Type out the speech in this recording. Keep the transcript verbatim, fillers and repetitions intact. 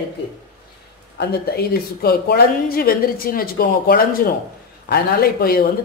இருக்குது. அந்த இது குழஞ்சி வெந்துருச்சுன்னு வச்சுக்கோங்க, குழஞ்சிரும். அதனால் இப்போ இதை வந்து.